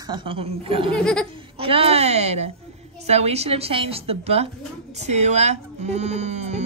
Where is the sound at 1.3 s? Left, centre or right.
Centre.